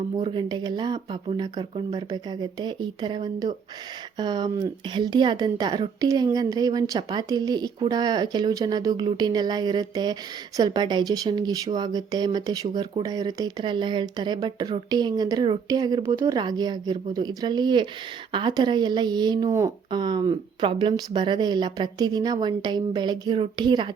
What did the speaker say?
3 ಗಂಟೆಗೆಲ್ಲ ಪಾಪುನ ಕರ್ಕೊಂಡು ಬರಬೇಕಾಗತ್ತೆ. ಈ ಥರ ಒಂದು ಹೆಲ್ದಿ ಆದಂಥ ರೊಟ್ಟಿ ಹೆಂಗಂದರೆ, ಇವನ್ ಚಪಾತಿಲಿ ಕೂಡ ಕೆಲವು ಜನದು ಗ್ಲೂಟಿನ್ ಎಲ್ಲ ಇರುತ್ತೆ, ಸ್ವಲ್ಪ ಡೈಜೆಷನ್ಗೆ ಇಶ್ಯೂ ಆಗುತ್ತೆ, ಮತ್ತು ಶುಗರ್ ಕೂಡ ಇರುತ್ತೆ, ಈ ಥರ ಎಲ್ಲ ಹೇಳ್ತಾರೆ. ಬಟ್ ರೊಟ್ಟಿ ಹೆಂಗಂದರೆ, ರೊಟ್ಟಿ ಆಗಿರ್ಬೋದು, ರಾಗಿ ಆಗಿರ್ಬೋದು, ಇದರಲ್ಲಿ ಆ ಥರ ಎಲ್ಲ ಏನು ಪ್ರಾಬ್ಲಮ್ಸ್ ಬರೋದೇ ಇಲ್ಲ. ಪ್ರತಿದಿನ ಒನ್ ಟೈಮ್ ಬೆಳಗ್ಗೆ ರೊಟ್ಟಿ, ರಾತ್ರಿ.